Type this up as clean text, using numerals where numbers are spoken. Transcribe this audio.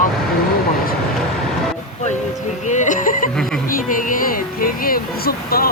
뭐 먹어야지? 오빠 이게 되게 무섭다.